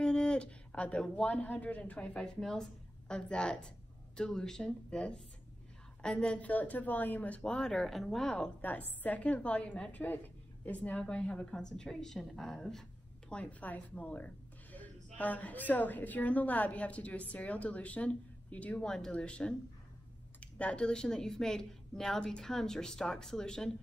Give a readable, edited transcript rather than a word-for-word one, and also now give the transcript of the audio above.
In it, add the 125 mils of that dilution, this, and then fill it to volume with water, and wow, that second volumetric is now going to have a concentration of 0.5 molar. So if you're in the lab, you have to do a serial dilution. You do one dilution. That dilution that you've made now becomes your stock solution.